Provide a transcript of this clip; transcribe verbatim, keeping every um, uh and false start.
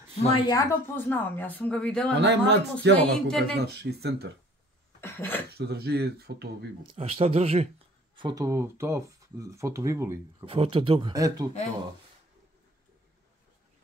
Ma ja ga poznavам, ja sam ga videla na Onaj mlad Malmos na ćelav, ako ga internet. znaš, iz centar. Što drži foto vibu. A šta drži? Foto, to, foto vibuli. Kako? Foto duga. E, tu, to.